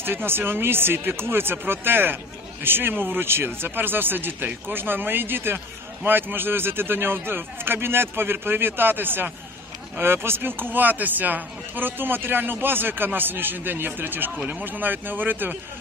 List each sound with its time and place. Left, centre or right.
0.0 s speech: right